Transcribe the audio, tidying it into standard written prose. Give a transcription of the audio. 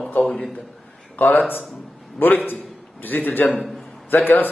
قوي جدا. قالت بوركتي جزيت الجنة. زكى.